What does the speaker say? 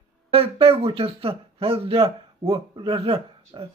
白骨他我这是。